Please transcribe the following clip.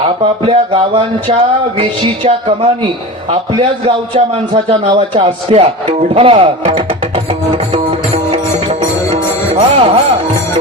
आपापल्या गावांच्या वेशीच्या कमानी आपल्याच गावच्या माणसाच्या नावाच्या असत्या. विठाला. हा हा.